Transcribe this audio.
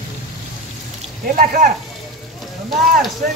Ela ka. Mar.